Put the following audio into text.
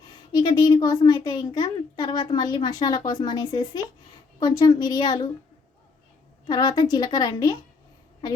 ఇక దీనికోసం అయితే ఇంకా తర్వాత మళ్ళీ మసాలా కోసం అనేసి కొంచెం మిరియాలు, తర్వాత జీలకర్ర అండి. అది.